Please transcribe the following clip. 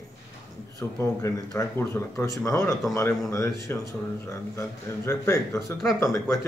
Supongo que en el transcurso de las próximas horas tomaremos una decisión sobre el respecto. Se tratan de cuestiones.